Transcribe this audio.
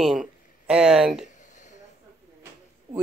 And